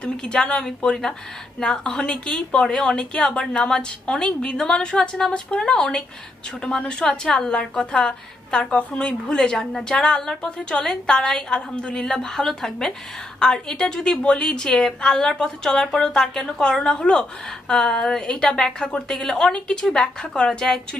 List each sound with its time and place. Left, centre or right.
0.0 s a woman's voice: left